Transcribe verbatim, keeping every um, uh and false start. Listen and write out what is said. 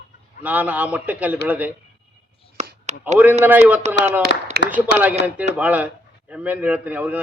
ನಾನು ಆ ಮಟ್ಟಕ್ಕೆ ಅಲ್ಲಿ ಬೆಳೆದೆ. ಅವರಿಂದನೇ ಇವತ್ತು ನಾನು ಪ್ರಿನ್ಸಿಪಾಲ್ ಆಗಿನ ಅಂತೇಳಿ ಭಾಳ ಹೆಮ್ಮೆಯಿಂದ ಹೇಳ್ತೀನಿ ಅವ್ರಿಗೆ.